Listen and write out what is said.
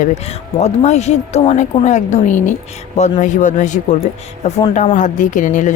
যাবে। বদমাইশির তো মানে কোনো একদম ই নেই, বদমাইশি বদমাইশি করবে। ফোনটা আমার হাত দিয়ে কেড়ে নিল।